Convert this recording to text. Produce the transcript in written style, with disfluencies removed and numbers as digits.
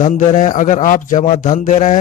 धन दे रहे हैं। अगर आप जमा धन दे रहे हैं।